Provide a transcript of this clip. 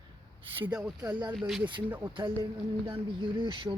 Side Oteller bölgesinde otellerin önünden bir yürüyüş yolu.